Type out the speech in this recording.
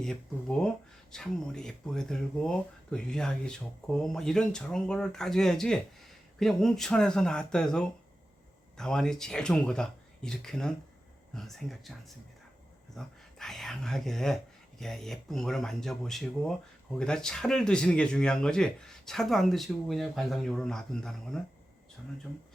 예쁘고 찬물이 예쁘게 들고 또 유약이 좋고 뭐 이런 저런 거를 따져야지, 그냥 웅천에서 나왔다 해서 다완이 제일 좋은 거다 이렇게는 생각지 않습니다. 그래서 다양하게 이게 예쁜 거를 만져보시고 거기다 차를 드시는 게 중요한 거지, 차도 안 드시고 그냥 관상용으로 놔둔다는 거는 저는 좀.